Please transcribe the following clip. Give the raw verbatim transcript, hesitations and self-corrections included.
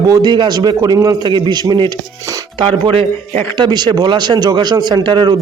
বৌদ্ধিক আসবে করিমগঞ্জ থেকে বিশ মিনিট। তারপরে একটা বিশে ভোলাসেন যোগাসন সেন্টারের।